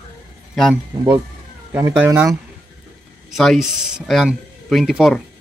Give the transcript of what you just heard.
Yan, yung bolt. Gamit tayo ng size, ayan, 24.